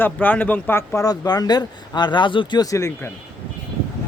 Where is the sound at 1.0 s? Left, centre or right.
Left.